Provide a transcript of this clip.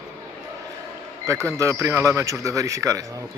Pe când primele meciuri de verificare?